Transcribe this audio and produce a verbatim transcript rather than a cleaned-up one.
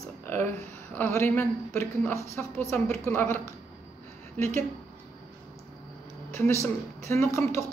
Og'riyman, bir kun sog' bo'lsam, bir kun og'riq. Lekin tinishim, tiniqim to'xtab.